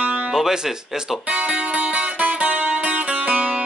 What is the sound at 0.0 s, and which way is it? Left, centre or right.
Music, right.